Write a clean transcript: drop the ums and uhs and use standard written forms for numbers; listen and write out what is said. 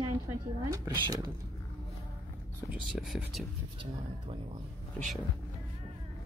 921. Appreciate it. So just here 50, 59, 21. Appreciate it.